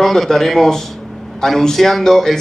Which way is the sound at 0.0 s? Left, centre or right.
Centre.